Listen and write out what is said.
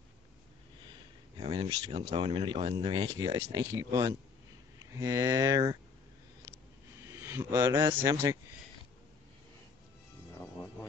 Here. But something.